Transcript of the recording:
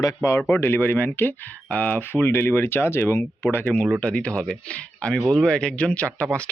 Product পাওয়ার পর delivery ম্যানকে food delivery charge এবং প্রোডাক্টের মূল্যটা দিতে হবে। আমি বলবো এক একজন 4টা 5টা।